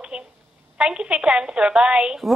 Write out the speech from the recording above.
Okay. Thank you for your time, sir. Bye.